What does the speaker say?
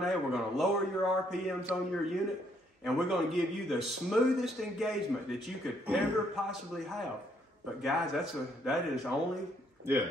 We're going to lower your RPMs on your unit, and we're going to give you the smoothest engagement that you could ever possibly have. But guys, that is only